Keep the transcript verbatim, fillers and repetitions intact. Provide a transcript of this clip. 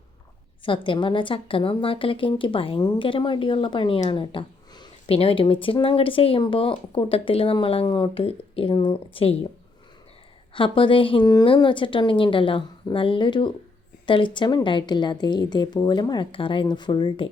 സത്യം പറഞ്ഞാൽ ചക്ക നന്നാക്കലൊക്കെ എനിക്ക് ഭയങ്കര മടിയുള്ള പണിയാണ് കേട്ടോ. പിന്നെ ഒരുമിച്ചിരുന്ന് അങ്ങോട്ട് ചെയ്യുമ്പോൾ കൂട്ടത്തിൽ നമ്മളങ്ങോട്ട് ഇരുന്ന് ചെയ്യും. അപ്പോൾ അത് ഇന്നെന്ന് വെച്ചിട്ടുണ്ടെങ്കിൽ ഉണ്ടല്ലോ, നല്ലൊരു തെളിച്ചമുണ്ടായിട്ടില്ല. അതേ ഇതേപോലെ മഴക്കാറായിരുന്നു ഫുൾ ഡേ.